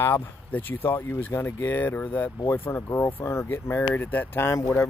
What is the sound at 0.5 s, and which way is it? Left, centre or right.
Speech, left.